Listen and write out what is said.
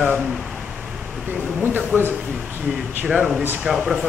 Tem muita coisa que tiraram desse carro para fazer.